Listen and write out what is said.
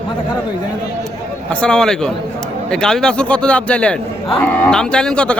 আসসালামু আলাইকুম। এই গাভী বাছুর কত দাম চাইলেন? দাম চাইলেন কত?